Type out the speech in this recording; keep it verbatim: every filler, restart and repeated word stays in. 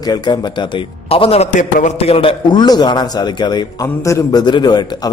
കേൾക്കാൻ പറ്റാത്തയും അവ നടത്തിയ പ്രവർത്തികളുടെ ഉള്ളു കാണാൻ സാധിക്കാതെയും അന്ധരും ബധിരരുമായിട്ട്.